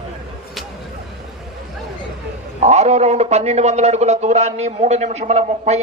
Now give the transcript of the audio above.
ఆరో రౌండ్ 1200 అడుగుల దూరాన్ని 3 నిమిషముల 30.